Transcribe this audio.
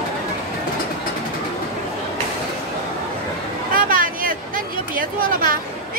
爸爸，那你就别做了吧。哎。